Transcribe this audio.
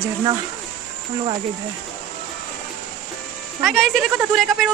झरना, हम लोग आगे इधर। हाय गाइस, ये देखो धतूरे का पेड़।